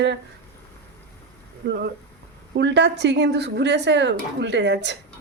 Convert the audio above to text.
উল্টাচ্ছি কিন্তু ঘুরে এসে উল্টে যাচ্ছে।